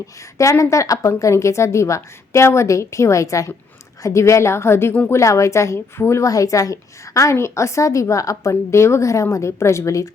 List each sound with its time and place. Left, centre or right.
0.3 s a woman's voice: left